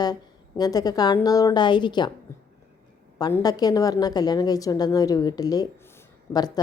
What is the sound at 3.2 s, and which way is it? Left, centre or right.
A woman's voice, centre.